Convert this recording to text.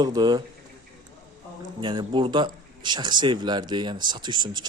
Yəni burada şəxsi evlərdir, yəni satış üçün.